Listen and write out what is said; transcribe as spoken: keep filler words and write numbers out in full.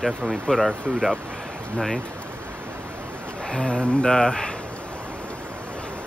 Definitely put our food up at night. And uh,